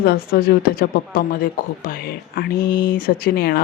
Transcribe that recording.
जास्त जीव त्याच्या पप्पामध्ये खूप आहे. आणि सचिन येणार.